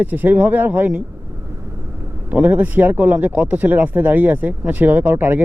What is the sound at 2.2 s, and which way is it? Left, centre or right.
Speech, right.